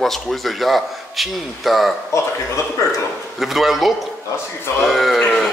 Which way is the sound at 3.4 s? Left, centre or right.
Centre.